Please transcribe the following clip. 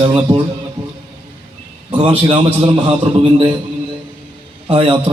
ചേർന്നപ്പോൾ ഭഗവാൻ ശ്രീരാമചന്ദ്രൻ മഹാപ്രഭുവിന്റെ ആ യാത്ര.